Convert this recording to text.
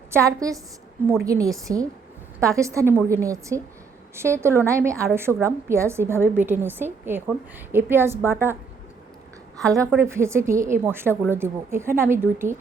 4 piece মুরগি নিয়েছি, পাকিস্তানি মুরগি নিয়েছি। সেই তুলনায় আমি 250 গ্রাম পেঁয়াজ এভাবে বেটে নিয়েছি। এখন এই পেঁয়াজ বাটা হালকা করে ভেজে নিয়ে এই মশলাগুলো দেব। এখানে আমি 2টি